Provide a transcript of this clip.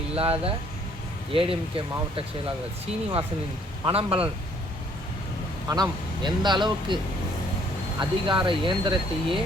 இல்லாத ஏடிஎம்கே மாவட்ட செயலாளர் சீனிவாசனின் பணம் எந்த அளவுக்கு அதிகார இயந்திரத்தையே.